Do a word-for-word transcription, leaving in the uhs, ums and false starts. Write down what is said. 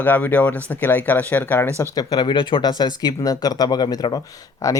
बघा, व्हिडिओ आवडल्यास नक्की लाईक करा, शेअर करा आणि सबस्क्राईब करा. व्हिडिओ छोटासा, स्किप न करता बघा मित्रांनो. आणि.